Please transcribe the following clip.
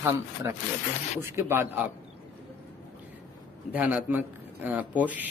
हम रख लेते हैं। उसके बाद आप ध्यानात्मक पोष।